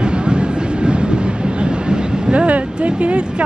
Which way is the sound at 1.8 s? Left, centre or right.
Right.